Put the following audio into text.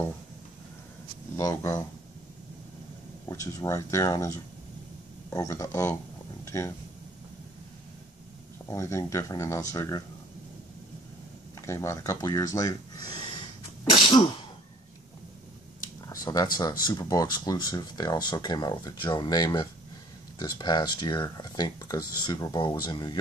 Logo, which is right there on his, over the O on 10. The only thing different in those figures. Came out a couple years later. So that's a Super Bowl exclusive. They also came out with a Joe Namath this past year, I think because the Super Bowl was in New